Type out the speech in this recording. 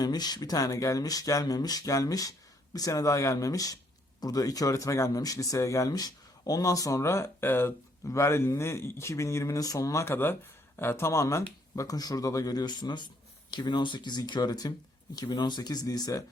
Bir tane gelmiş, gelmemiş, gelmiş. Bir sene daha gelmemiş. Burada iki öğretime gelmemiş, liseye gelmiş. Ondan sonra ver elini 2020'nin sonuna kadar tamamen, bakın şurada da görüyorsunuz. 2018 ilköğretim, 2018 lise.